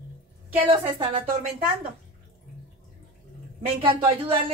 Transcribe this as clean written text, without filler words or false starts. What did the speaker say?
que los están atormentando. Me encantó ayudarles.